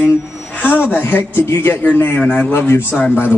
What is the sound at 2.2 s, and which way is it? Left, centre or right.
Speech, left.